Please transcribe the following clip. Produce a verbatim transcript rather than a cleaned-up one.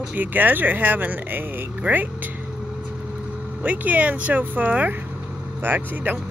Hope you guys are having a great weekend so far. Foxy, don't.